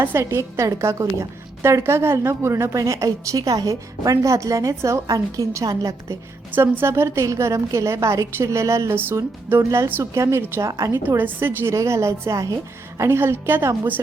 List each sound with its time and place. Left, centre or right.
0.0 s a woman's voice: right
2.7 s a woman's voice: right
6.5 s a woman's voice: right
11.2 s a woman's voice: right
11.7 s a woman's voice: right